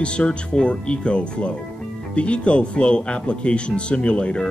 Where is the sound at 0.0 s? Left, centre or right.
Left.